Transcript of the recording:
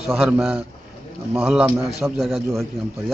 शहर में, मोहल्ला में, सब जगह जो है कि हम प्रयास।